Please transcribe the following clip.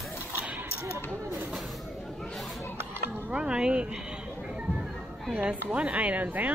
All right. That's one item down.